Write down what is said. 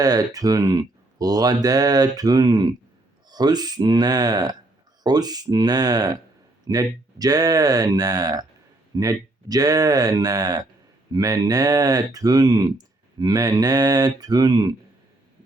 Gadatun, husna, husna, neccana, neccana, menatun, menatun.